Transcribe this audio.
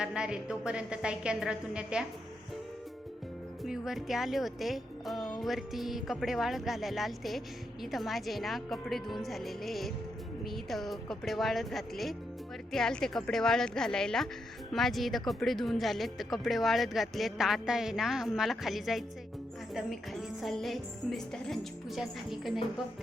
करणार आहे. तोपर्यंत ताई केंद्रातून येत्या. मी वरती आले होते, वरती कपडे वाळत घालायला आलते. इथं माझे ना कपडे धुवून झालेले आहेत. मी इथं कपडे वाळत घातले. वरती आलते कपडे वाळत घालायला. माझे इथं कपडे धुवून झालेत, कपडे वाळत घातले. तर आता आहे ना मला खाली जायचं आहे. आता मी खाली चालले. मिस्टरांची पूजा झाली का नाही बघ.